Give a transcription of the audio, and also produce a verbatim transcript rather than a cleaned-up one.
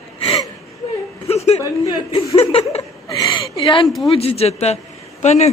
ಯಾನ್ ಪೂಜಿ ಜತ್ತ ಪನು.